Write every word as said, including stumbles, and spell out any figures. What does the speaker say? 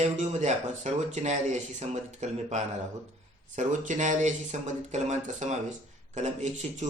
या व्हिडिओमध्ये आपण सर्वोच्च न्यायालयाशी संबंधित कलमे पाहणार आहोत. सर्वोच्च न्यायालयाशी संबंधित कलमांचा समावेश कलम एकशे चोवीस.